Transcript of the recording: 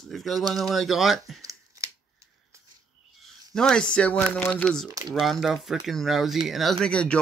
If you guys want to know what I got. No, I said one of the ones was Ronda freaking Rousey, and I was making a joke.